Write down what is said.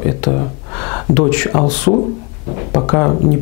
Это дочь Алсу, пока не